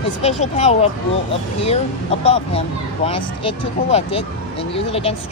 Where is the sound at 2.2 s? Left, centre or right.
Centre.